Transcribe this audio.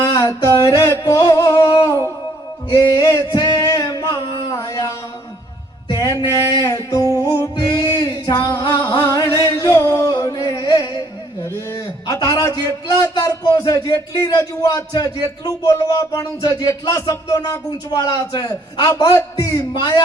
તરકો એ છે માયા, તેને તું પીછાણ જો ને. આ તારા જેટલા તર્કો છે, જેટલી રજૂઆત છે, જેટલું બોલવા પણ છે, જેટલા શબ્દોના ગૂંચવાળા છે, આ બધી માયા.